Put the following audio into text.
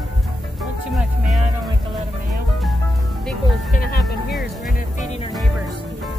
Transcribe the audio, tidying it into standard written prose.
Not too much mayo. I don't like a lot of mayo. I think what's going to happen here is we're going to feeding our neighbors.